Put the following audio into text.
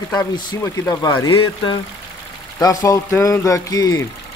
Que tava em cima aqui da vareta. Tá faltando aqui.